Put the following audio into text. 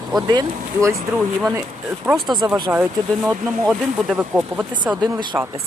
Один і ось другий. Вони просто заважають один одному. Один буде викопуватися, один лишатися.